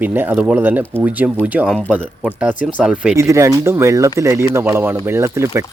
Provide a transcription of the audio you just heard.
പിന്നെ അതുപോലെ തന്നെ 0-0-50 പൊട്ടാസ്യം സൾഫേറ്റ്. ഇത് രണ്ടും വെള്ളത്തിൽ അലിയുന്ന വളമാണ്. വെള്ളത്തിൽ